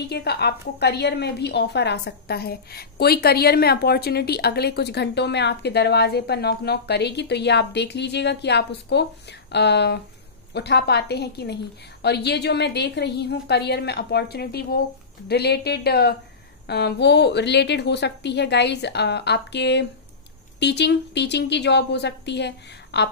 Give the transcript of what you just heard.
तरीके का आपको करियर में भी ऑफर आ सकता है। कोई करियर में अपॉर्चुनिटी अगले कुछ घंटों में आपके दरवाजे पर नॉक नॉक करेगी, तो ये आप देख लीजिएगा कि आप उसको उठा पाते हैं कि नहीं। और ये जो मैं देख रही हूँ करियर में अपॉर्चुनिटी, वो रिलेटेड हो सकती है गाइज आपके टीचिंग की जॉब हो सकती है। आप।